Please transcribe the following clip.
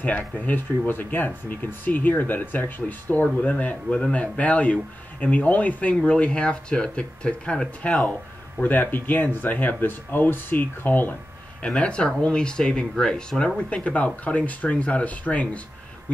That history was against, and you can see here that it's actually stored within that value. And the only thing we really have to kind of tell where that begins is I have this OC colon, and that's our only saving grace. So whenever we think about cutting strings out of strings, we